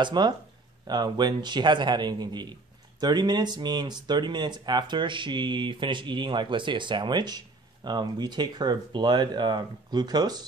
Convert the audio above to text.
When she hasn't had anything to eat. 30 minutes means 30 minutes after she finished eating, like let's say a sandwich. We take her blood glucose.